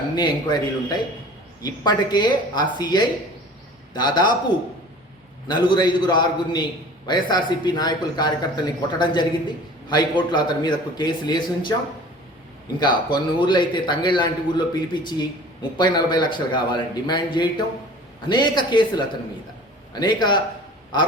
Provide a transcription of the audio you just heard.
అన్ని ఎంక్వైరీలు ఉంటాయి. ఇప్పటికే ఆ సిఐ దాదాపు నలుగురు, ఐదుగురు, ఆరుగురిని వైఎస్ఆర్సీపీ నాయకుల కార్యకర్తల్ని కొట్టడం జరిగింది. హైకోర్టులో అతని మీద కేసులు వేసి ఉంచాం. ఇంకా కొన్ని ఊర్లో అయితే తంగెళ్ళ లాంటి ఊర్లో పిలిపించి 30-40 లక్షలు కావాలని డిమాండ్ చేయటం, అనేక కేసులు అతని మీద, అనేక.